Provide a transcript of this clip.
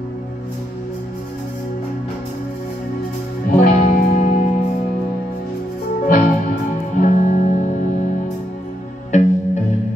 (no speech)